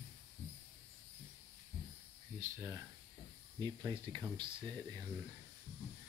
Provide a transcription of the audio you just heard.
Just a neat place to come sit and